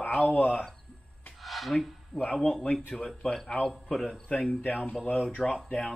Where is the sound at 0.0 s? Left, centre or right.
Left.